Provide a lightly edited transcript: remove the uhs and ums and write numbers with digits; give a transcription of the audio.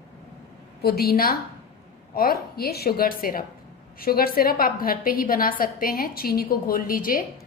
पुदीना और ये sugar syrup. Sugar syrup आप घर पे ही बना सकते हैं, चीनी को घोल लीजिए।